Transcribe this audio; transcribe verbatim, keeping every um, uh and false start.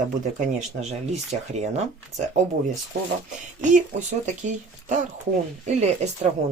Буде, звісно ж, листя хрена, це обов'язково. І ось такий тархун або естрагон.